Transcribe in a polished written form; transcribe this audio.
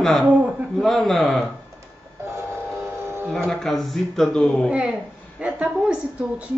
Lá na casita do... É, tá bom esse touch.